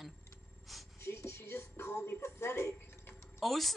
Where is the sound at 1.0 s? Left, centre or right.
Left.